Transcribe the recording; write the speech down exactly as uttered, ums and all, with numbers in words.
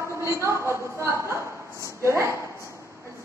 आपको मिलेगा और दूसरा आपका जो है।